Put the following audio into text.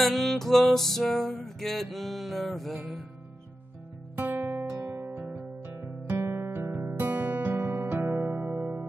Closer, getting nervous.